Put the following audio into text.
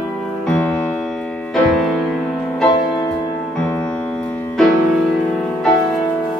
(no speech)